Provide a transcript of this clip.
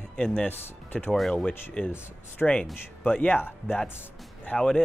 in this tutorial, which is strange, but yeah, that's how it